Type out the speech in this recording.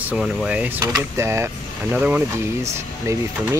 One away, so we'll get that. Another one of these, maybe for me.